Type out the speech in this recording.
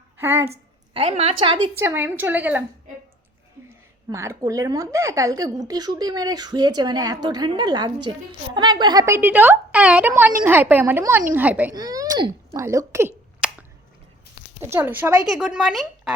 হ্যাঁ, এই মা চা দিচ্ছে আমায়, আমি চলে গেলাম। মার কোলের মধ্যে কালকে গুটি সুটি মেরে শুয়েছে, মানে এত ঠান্ডা লাগছে। আমার একবার হাই পাই দিত। হ্যাঁ, এটা মর্নিং হাই পাই, আমাদের মর্নিং হাই পাই। মা লক্ষ্মী। তো চলো, সবাইকে গুড মর্নিং।